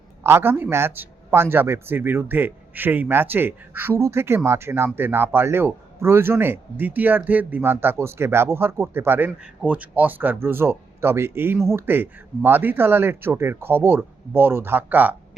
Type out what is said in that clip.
আগামী ম্যাচ পাঞ্জাব এফসির বিরুদ্ধে। সেই ম্যাচে শুরু থেকে মাঠে নামতে না পারলেও প্রয়োজনে দ্বিতীয়ার্ধে দিমান্তাকোসকে ব্যবহার করতে পারেন কোচ অস্কার ব্রুজো। তবে এই মুহূর্তে মাদি তালালের চোটের খবর বড় ধাক্কা।